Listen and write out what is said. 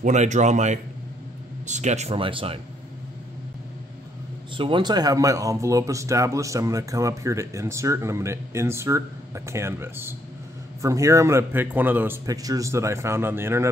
when I draw my sketch for my sign. So once I have my envelope established, I'm going to come up here to insert, and I'm going to insert a canvas. From here, I'm going to pick one of those pictures that I found on the internet.